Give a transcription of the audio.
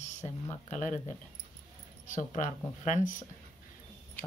செம்ம கலர் இது, சூப்பராக இருக்கும் ஃப்ரெண்ட்ஸ்.